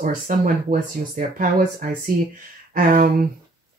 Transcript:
Or someone who has used their powers. I see.